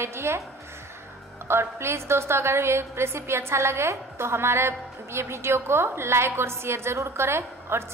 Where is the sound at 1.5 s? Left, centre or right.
Right.